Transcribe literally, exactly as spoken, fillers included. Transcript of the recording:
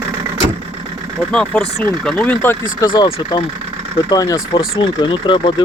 Одна форсунка. Ну, він так і сказав, що там питання з форсункою, ну, треба дивитися.